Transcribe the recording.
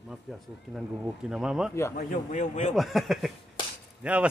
Mapia su kinanggubuki na mama. Ya. Mayaw, mayaw, mayaw. Nia ba.